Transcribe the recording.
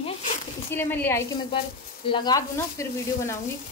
है, तो इसीलिए मैं ले आई कि मैं एक बार लगा दूँ ना, फिर वीडियो बनाऊंगी।